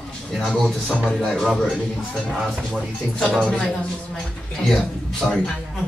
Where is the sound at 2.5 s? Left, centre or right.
Centre.